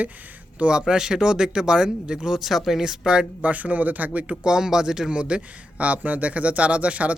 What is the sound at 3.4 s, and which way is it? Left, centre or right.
Speech, right.